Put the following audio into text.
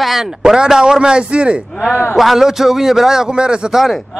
Baxeenna. Wareedhaha, war ma haysiine, waxaan loo joogin balaayaa ku meeraysataane.